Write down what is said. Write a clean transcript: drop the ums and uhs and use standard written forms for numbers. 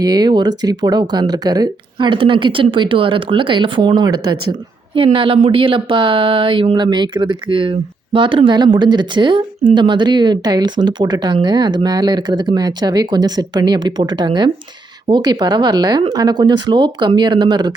ஒரு சிரிப்போட உட்காந்துருக்காரு. அடுத்து நான் கிச்சன் போயிட்டு வரதுக்குள்ளே கையில் ஃபோனும் எடுத்தாச்சு. என்னால் முடியலப்பா இவங்கள மேய்க்கிறதுக்கு. பாத்ரூம் வேலை முடிஞ்சிருச்சு. இந்த மாதிரி டைல்ஸ் வந்து போட்டுட்டாங்க. அது மேலே இருக்கிறதுக்கு மேட்சாகவே கொஞ்சம் செட் பண்ணி அப்படி போட்டுட்டாங்க. ஓகே, பரவாயில்ல. ஆனால் கொஞ்சம் ஸ்லோப் கம்மியாக இருந்த மாதிரி இருக்குது.